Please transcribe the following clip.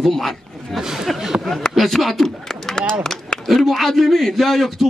معر. سمعتوا؟ المعلمين لا يكتب.